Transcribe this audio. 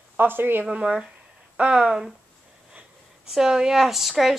All three of them are. So yeah, subscribe.